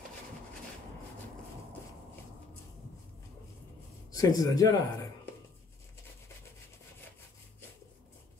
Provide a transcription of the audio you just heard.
Senza esagerare.